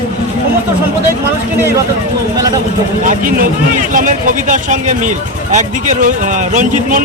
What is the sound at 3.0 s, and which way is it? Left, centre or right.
Speech, right.